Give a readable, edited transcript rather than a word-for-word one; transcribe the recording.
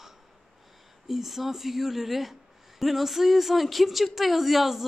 İnsan figürleri. Nasıl insan? Kim çıktı yazı yazdı?